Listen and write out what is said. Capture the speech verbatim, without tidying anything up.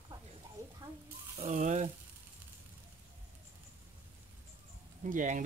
Còn chạy thân. Ừ. Vàng.